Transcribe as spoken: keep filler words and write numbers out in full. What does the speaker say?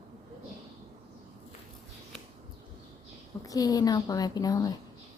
โอเคเนาะพ่อแม่พี่น้องเลย